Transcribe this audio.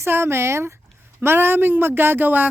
Summer, maraming magagawa.